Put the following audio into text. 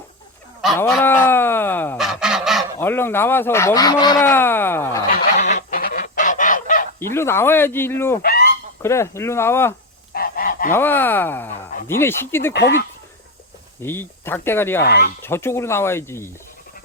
나와라. 얼른 나와서 먹이 먹어라. 일로 나와야지, 일로. 그래, 일로 나와. 나와. 니네 새끼들 거기, 이 닭대가리야. 저쪽으로 나와야지.